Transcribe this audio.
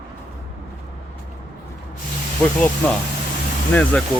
Вихлопна не закопчена.